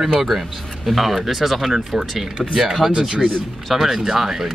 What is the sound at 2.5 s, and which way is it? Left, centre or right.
Speech, centre.